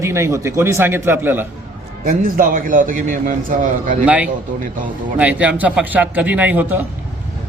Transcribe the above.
नाही होते. कोणी सांगितलं आपल्याला? त्यांनीच दावा केला होता की मी एमआयएमचा कार्यकर्ता होतो, नेता होतो. नाही, ते आमच्या पक्षात कधी नाही होतं.